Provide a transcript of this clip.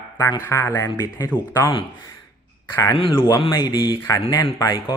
ตั้งค่าแรงบิดให้ถูกต้อง ขันหลวมไม่ดีขันแน่นไปก็